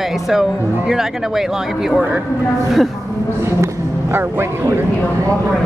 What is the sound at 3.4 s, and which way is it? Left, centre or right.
Speech, right.